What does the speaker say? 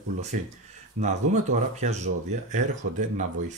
Επουλωθεί. Να δούμε τώρα ποια ζώδια έρχονται να βοηθήσουν.